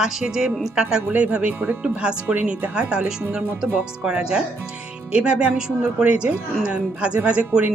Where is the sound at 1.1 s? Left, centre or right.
Right.